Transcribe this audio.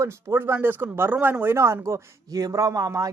Sports బండి వేసుకొని బర్రుమని పోయినావు అనుకో, ఏం రా మామ.